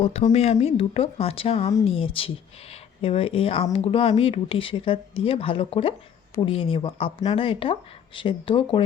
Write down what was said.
প্রথমে আমি দুটো কাঁচা আম নিয়েছি। এবার এই আমগুলো আমি রুটি সেকা দিয়ে ভালো করে পুড়িয়ে নেব। আপনারা এটা সেদ্ধও করে।